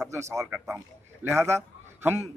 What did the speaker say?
शब्दों में सवाल करता हूँ। लिहाजा हम।